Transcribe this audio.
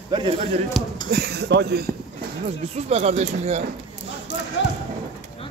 Ver geri, ver geri. Sakin. Yunus bir sus be kardeşim ya.